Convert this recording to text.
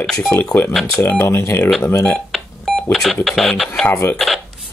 Electrical equipment turned on in here at the minute, which would be playing havoc.